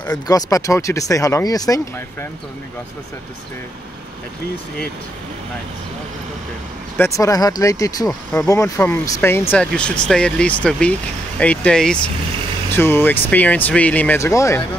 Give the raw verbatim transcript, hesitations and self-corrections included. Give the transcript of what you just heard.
Uh, Gospa told you to stay how long, you think? My friend told me Gospa said to stay at least eight nights. So I was like, okay. That's what I heard lately too. A woman from Spain said you should stay at least a week, eight days, to experience really Medjugorje. I don't.